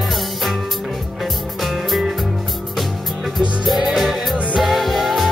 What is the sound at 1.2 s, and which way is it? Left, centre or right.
Music, centre.